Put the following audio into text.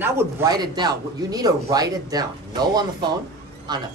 I would write it down. You need to write it down. No on the phone, on a